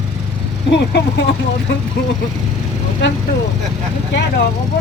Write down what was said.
ปูบ่ต้องปู บ่ต้องตู้ มันแกะดอกบ่